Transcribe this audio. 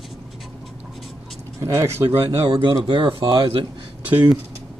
And actually right now we're going to verify that two